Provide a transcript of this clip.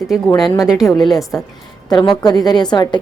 ते गोण्यांमध्ये ठेवलेले असतात. तर मग कधीतरी असं वाटतं.